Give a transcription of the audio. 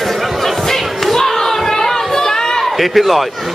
Keep it light.